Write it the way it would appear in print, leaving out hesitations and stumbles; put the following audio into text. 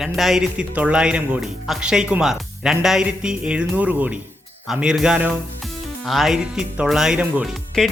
2900 കോടി, അക്ഷയ് കുമാർ 2700 കോടി, അമീർ ഖാനോ 1900 കോടി.